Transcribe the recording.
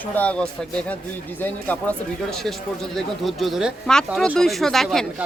টাকা গজ থাকবে। এখানে দুই ডিজাইনের কাপড় আছে, ভিডিওটা শেষ পর্যন্ত দেখবেন ধৈর্য ধরে, মাত্র 200। দেখেন।